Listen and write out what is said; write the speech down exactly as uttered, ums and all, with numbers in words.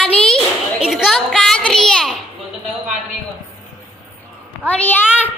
इसको काट रही है और यहाँ।